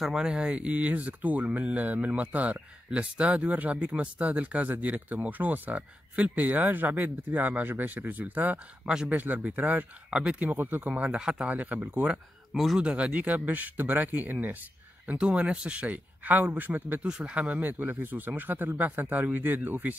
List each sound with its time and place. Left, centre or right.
0.0 s speech: centre
8.8 s a man's voice: centre
9.1 s speech: right
12.5 s speech: centre
12.8 s speech: centre